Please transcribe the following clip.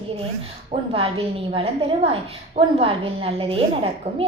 உன் வாழ்வில் நீ வளம் பெறுவாய். உன் வாழ்வில் நல்லதே நடக்கும்.